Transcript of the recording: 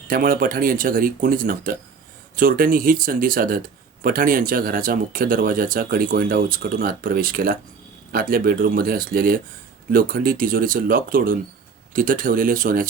त्यामुळे पठाण यांच्या घरी कुणीच नव्हतं. चोरट्यांनी हीच संधी साधत पठाण यांच्या घराचा मुख्य दरवाजाचा कडीकोयंडा उचकटून आत प्रवेश केला. आतल्या बेडरूममध्ये असलेले लोखंडी तिजोरीचं लॉक तोडून तिथं ठेवलेले सोन्याचे.